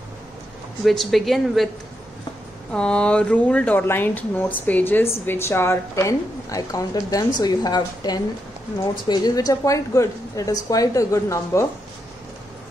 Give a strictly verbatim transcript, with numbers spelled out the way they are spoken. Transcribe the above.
which begin with uh, ruled or lined notes pages, which are ten. I counted them, so you have ten notes pages, which are quite good. It is quite a good number.